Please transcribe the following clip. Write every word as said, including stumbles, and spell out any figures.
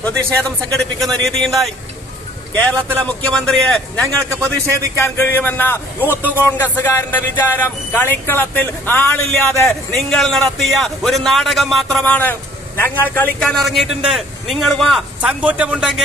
പ്രതിഷേധം സംഘടിപ്പിക്കുന്ന രീതിയുണ്ടായി. കേരളത്തിലെ മുഖ്യമന്ത്രിയെ ഞങ്ങൾക്ക് പ്രതിഷേധിക്കാൻ കഴിയുമെന്ന യൂത്ത് കോൺഗ്രസുകാരന്റെ വിചാരം കളിക്കളത്തിൽ ആളില്ലാതെ നിങ്ങൾ നടത്തിയ ഒരു നാടകം മാത്രമാണ്. ഞങ്ങൾ കളിക്കാൻ ഇറങ്ങിയിട്ടുണ്ട്, നിങ്ങൾ വാ, ചങ്കൂറ്റമുണ്ടെങ്കിൽ.